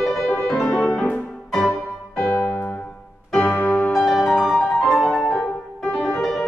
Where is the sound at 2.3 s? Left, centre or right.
Left.